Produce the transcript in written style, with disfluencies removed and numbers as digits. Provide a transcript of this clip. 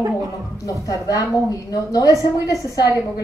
O nos tardamos y no debe ser muy necesario porque